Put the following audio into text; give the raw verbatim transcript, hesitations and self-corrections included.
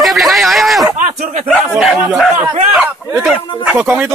Geblek, ayo, ayo, ayo. Itu bokong itu.